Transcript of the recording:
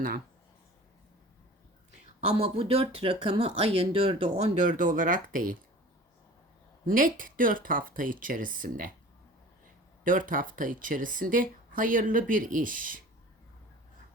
Ama bu 4 rakamı ayın 4'ü 14'ü olarak değil. Net 4 hafta içerisinde. 4 hafta içerisinde hayırlı bir iş.